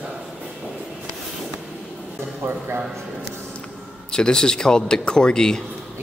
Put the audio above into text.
Support ground troops. So this is called the Corgi.